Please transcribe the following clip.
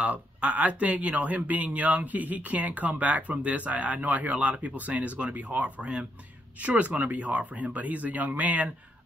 I think, you know, him being young, he can come back from this. I know I hear a lot of people saying it's going to be hard for him. Sure, it's going to be hard for him, but he's a young man.